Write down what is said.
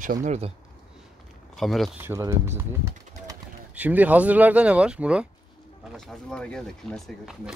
Konuşanlar da kamera tutuyorlar elimize diye. Şimdi hazırlarda ne var Muro? Kardeş hazırlara gel de kümese gel, kümes.